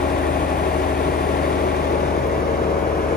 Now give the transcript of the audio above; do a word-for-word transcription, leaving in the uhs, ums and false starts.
(no speech)